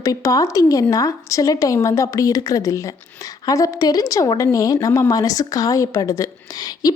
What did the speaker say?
போய் பார்த்தீங்கன்னா சில டைம் வந்து அப்படி இருக்கிறதில்ல. அதை தெரிஞ்ச உடனே நம்ம மனசு காயப்படுது.